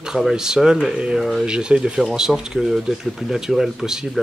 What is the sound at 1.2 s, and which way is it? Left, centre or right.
Speech, centre.